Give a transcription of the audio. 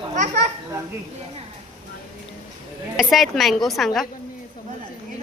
कसं आहेत मँगो सांगा.